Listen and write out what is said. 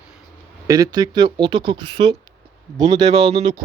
Elektrikli oto kokusu bunu devralığını.